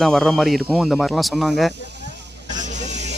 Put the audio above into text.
தான் வர்ற மாதிரி இருக்கும். இந்த மாதிரிலாம் சொன்னாங்க.